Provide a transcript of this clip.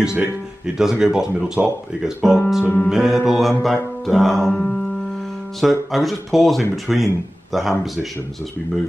Music, it doesn't go bottom, middle, top, it goes bottom, middle and back down. So I was just pausing between the hand positions as we move.